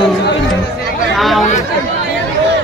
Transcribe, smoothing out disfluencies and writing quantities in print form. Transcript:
हाँ।